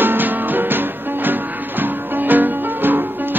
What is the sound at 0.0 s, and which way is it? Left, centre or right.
Music, right.